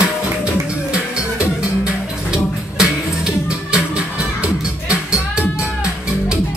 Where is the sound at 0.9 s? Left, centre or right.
Centre.